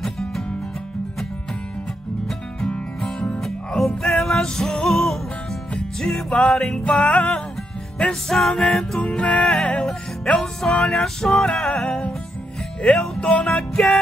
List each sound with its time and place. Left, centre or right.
0.0 s music: centre
3.3 s music: centre; by 7.4 s left
8.1 s music: centre
9.0 s music: left
9.4 s music: centre
13.2 s music: left